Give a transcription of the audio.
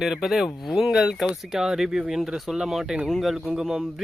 இருப்பது உங்கள் கௌசிகா ரிவ்யூ என்று சொல்ல மாட்டேன், உங்கள் குங்குமம்.